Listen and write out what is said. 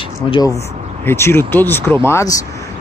Onde eu retiro todos os cromados.